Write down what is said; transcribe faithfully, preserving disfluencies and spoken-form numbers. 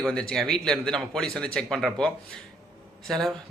வந்துருச்சுங்க. வீட்டில் இருந்து நம்ம போலீஸ் வந்து செக் பண்ணுறப்போ சில.